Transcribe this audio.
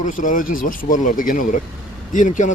Forester aracınız var Subaru'larda genel olarak. Diyelim ki